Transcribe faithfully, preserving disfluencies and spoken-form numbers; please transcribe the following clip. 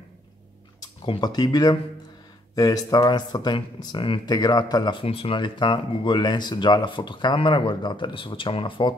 Compatibile. Eh, sarà stata integrata la funzionalità Google Lens già alla fotocamera. Guardate, adesso facciamo una foto.